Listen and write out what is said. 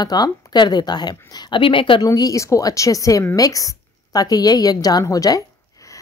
काम कर देता है। अभी मैं कर लूँगी इसको अच्छे से मिक्स ताकि ये यकजान हो जाए।